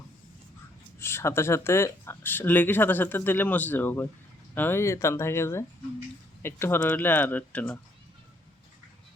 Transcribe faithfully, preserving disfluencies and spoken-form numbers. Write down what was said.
সাথে সাথে লেগে সাথে সাথে দিলে মুছে যাবো কই, ওই টান থাকে যে একটু হরে হইলে আর একটু না।